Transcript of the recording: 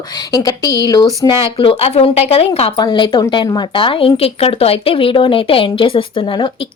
ఇంకా టీలు, స్నాక్లు అవి ఉంటాయి కదా, ఇంకా ఆ పనులు అయితే ఉంటాయన్నమాట. ఇంక ఇక్కడితో అయితే వీడియోని అయితే ఎండ్ చేసేస్తున్నాను.